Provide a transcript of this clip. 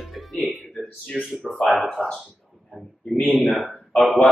Technique that is used to profile the transcriptome. And we mean what